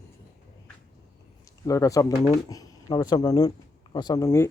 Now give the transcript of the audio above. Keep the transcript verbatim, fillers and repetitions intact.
แล้วก็ซ่อมตรงนู้นแล้วก็ซ่อมตรงนู้นก็ซ่อมตรงนี้